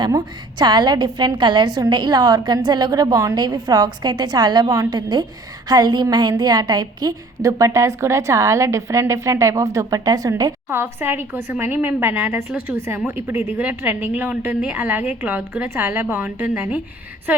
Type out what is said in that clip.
చాలా different colours ఉండే. ఇలా ఆర్గన్జాలో కూడా బాగుండేవి. ఫ్రాక్స్కి అయితే చాలా బాగుంటుంది. హల్దీ, మెహందీ ఆ టైప్కి. దుపట్టాస్ కూడా చాలా different different type of dupattas ఉండే. హాఫ్ శారీ కోసం అని మేము బనారస్లో చూసాము. ఇప్పుడు ఇది కూడా ట్రెండింగ్లో ఉంటుంది. అలాగే క్లాత్ కూడా చాలా బాగుంటుందని. సో.